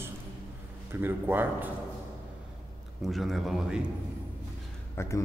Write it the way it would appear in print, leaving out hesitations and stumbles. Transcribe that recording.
Primeiro quarto, um janelão ali. Aqui no